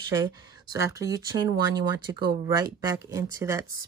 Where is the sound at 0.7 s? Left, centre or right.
Centre.